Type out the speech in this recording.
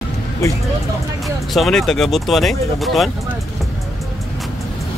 Uy. Sa man ni taga Butuan eh, taga Butuan.